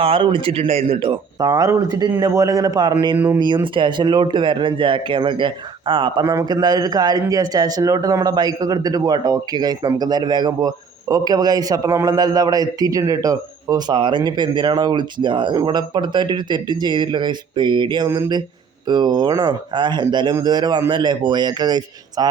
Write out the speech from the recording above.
Sir വിളിച്ചിട്ടുണ്ടായിരുന്നു കേട്ടോ. Sir വിളിച്ചിട്ട് ഇന്ന പോലെ ഇങ്ങനെ പറഞ്ഞിരുന്നു, നീ ഒന്ന് സ്റ്റേഷനിലോട്ട് വരണം ജാക്കേ എന്നൊക്കെ. അപ്പം നമുക്ക് എന്തായാലും ഒരു കാര്യം ചെയ്യാം, സ്റ്റേഷനിലോട്ട് നമ്മുടെ ബൈക്കൊക്കെ എടുത്തിട്ട് പോകാം കേട്ടോ. ഓക്കെ ഗൈസ്, നമുക്ക് എന്തായാലും വേഗം പോവാം. ഓക്കെ അപ്പോൾ ഗൈസ്, അപ്പോൾ നമ്മളെന്തായാലും അവിടെ എത്തിയിട്ടുണ്ട് കേട്ടോ. ഓ സാറിനിപ്പോൾ എന്തിനാണോ വിളിച്ചത്? ഞാൻ ഇവിടെ ഇപ്പം അടുത്തായിട്ടൊരു തെറ്റും ചെയ്തിട്ടില്ല ഗൈസ്, പേടിയാവുന്നുണ്ട്. പോണോ? എന്തായാലും ഇതുവരെ വന്നല്ലേ, പോയേക്കാം ഗൈസ്. സാർ.